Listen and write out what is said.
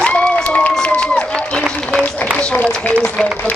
Follow us on all the socials at Angie Hayes Official. That's Hayes like the